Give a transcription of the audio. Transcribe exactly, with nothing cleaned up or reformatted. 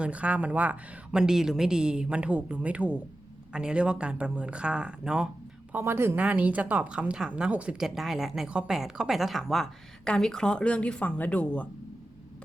นค่ามันว่ามันดีหรือไม่ดี มันถูกหรือไม่ถูก อันนี้เรียกว่าการประเมินค่าเนาะ พอมาถึงหน้านี้จะตอบคำถามหน้า หกสิบเจ็ด ได้แล้วในข้อ แปด ข้อ แปด จะถามว่าการวิเคราะห์เรื่องที่ฟังและดูอะ